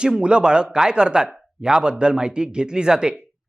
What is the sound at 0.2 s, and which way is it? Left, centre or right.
Speech, right.